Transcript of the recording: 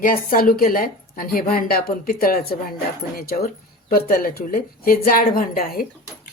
Gas चालू केलाय आणि हे भांडं आपण पितळाचं भांडं आपण याच्यावर परतायला ठेवले. हे जाड भांडं आहे.